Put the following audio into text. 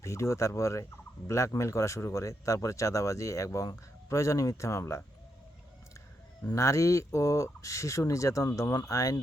Video, তারপরে blackmail করা শুরু করে, তারপরে চাঁদাবাজি এবং প্রয়োজনীয় মিথ্যা মামলা। নারী ও শিশু নির্যাতন দমন আইন।